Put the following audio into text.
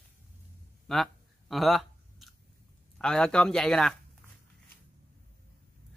Đó, ăn thử. Rồi cơm dày rồi nè.